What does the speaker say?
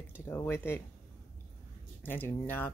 To go with it. I do not.